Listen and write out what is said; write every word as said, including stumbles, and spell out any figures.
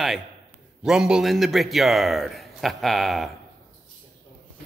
Rumble in the Brickyard. Ha ha.